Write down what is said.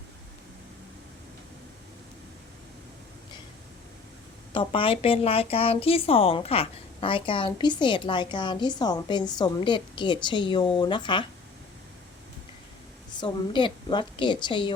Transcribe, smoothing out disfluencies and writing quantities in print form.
ต่อไปเป็นรายการที่2ค่ะ รายการพิเศษรายการที่2เป็นสมเด็จเกศชโยนะคะ สมเด็จวัดเกศชโย